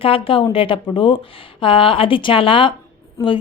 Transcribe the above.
చికాగ్గా ఉండేటప్పుడు అది చాలా.